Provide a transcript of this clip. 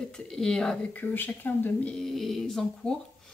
Et avec chacun de mes encours.